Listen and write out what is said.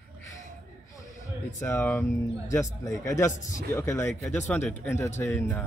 It's just like I just wanted to entertain.